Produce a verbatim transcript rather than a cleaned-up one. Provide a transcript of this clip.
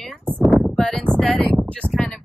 Dunes, but instead it just kind of